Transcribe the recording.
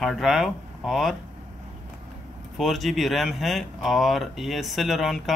Hard drive और 4 GB RAM है और ये सेलेरॉन का।